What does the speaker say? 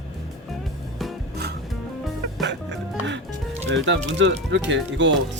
네, 일단 먼저 이렇게 이거.